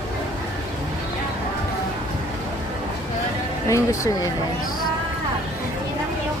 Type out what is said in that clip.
Ano yung gusto ni Des?